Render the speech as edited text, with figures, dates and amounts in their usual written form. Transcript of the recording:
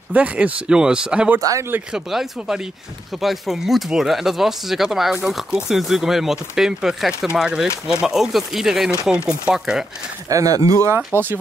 Weg is, jongens. Hij wordt eindelijk gebruikt voor waar hij gebruikt voor moet worden. En dat was dus, ik had hem eigenlijk ook gekocht natuurlijk om helemaal te pimpen, gek te maken, weet ik wat. Maar ook dat iedereen hem gewoon kon pakken. En Noora was hier.